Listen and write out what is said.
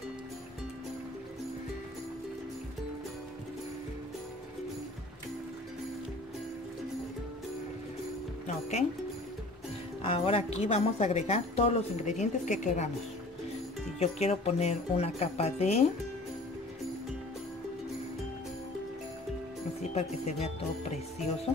Ok. Ahora aquí vamos a agregar todos los ingredientes que queramos. Si yo quiero poner una capa de, así para que se vea todo precioso.